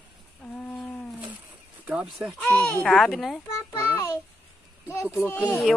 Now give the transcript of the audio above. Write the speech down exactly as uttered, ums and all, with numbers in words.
Ah. Cabe certinho. Cabe, né? Papai. Eu tô colocando E eu